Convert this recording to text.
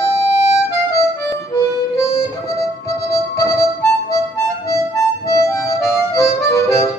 (no speech)